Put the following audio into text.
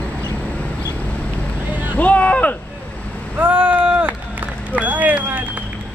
Gol! Gol air, man.